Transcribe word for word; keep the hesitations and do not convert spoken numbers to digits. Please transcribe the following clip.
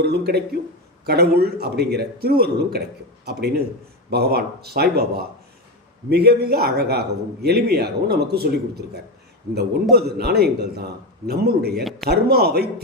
அருளும் கிடைக்கும், கடவுள் அப்படிங்கிற திருவருளும் கிடைக்கும் அப்படின்னு பகவான் சாய்பாபா மிக மிக அழகாகவும் எளிமையாகவும் நமக்கு சொல்லி கொடுத்துருக்கார். இந்த ஒன்பது நாணயங்கள் தான் நம்மளுடைய கர்மாவை.